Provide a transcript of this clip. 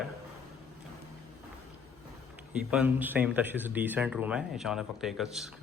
ही पण सेम तशीच decent room आहे. याच्यामध्ये फक्त एकच.